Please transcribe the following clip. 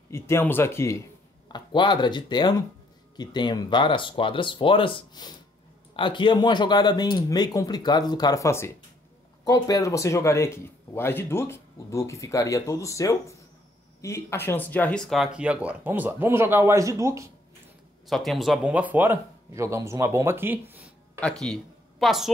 E temos aqui a quadra de terno, que tem várias quadras fora. Aqui é uma jogada bem meio complicada do cara fazer. Qual pedra você jogaria aqui? O Ás de Duque, o Duque ficaria todo seu. E a chance de arriscar aqui agora. Vamos lá, vamos jogar o Ás de Duque. Só temos a bomba fora. Jogamos uma bomba aqui. Aqui passou.